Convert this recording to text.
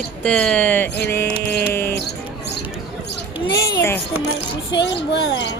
Çıktı. Evet. Nereye İşte. yapıştırmak? Söyleyeyim buralara.